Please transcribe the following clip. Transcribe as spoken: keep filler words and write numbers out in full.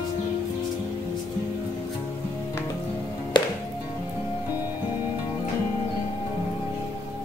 (no speech)